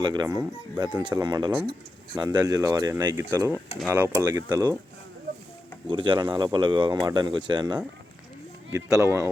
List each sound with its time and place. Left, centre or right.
0.0 s speech: centre
5.9 s speech: centre